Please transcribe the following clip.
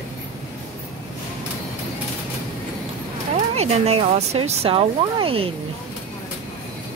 All right, and they also sell wine.